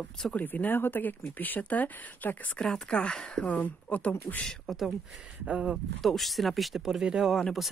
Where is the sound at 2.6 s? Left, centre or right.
Left.